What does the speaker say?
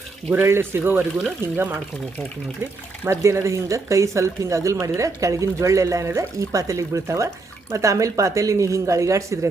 ಗುರಳ್ಳು ಸಿಗೋವರೆಗೂ ಹಿಂಗೆ ಮಾಡ್ಕೊ ಹೋಗಿ ನೋಡ್ರಿ. ಮತ್ತೇನದ ಹಿಂಗೆ ಕೈ ಸ್ವಲ್ಪ ಹಿಂಗೆ ಅಗಲ್ ಮಾಡಿದ್ರೆ ಕೆಳಗಿನ ಜೊಳ್ಳೆಲ್ಲ ಏನದ ಈ ಪಾತೆಲಿಗೆ ಬೀಳ್ತಾವ. ಮತ್ತು ಆಮೇಲೆ ಪಾತೆಲಿ ನೀವು ಹಿಂಗೆ ಅಳಿಗಾಡ್ಸಿದ್ರೆ.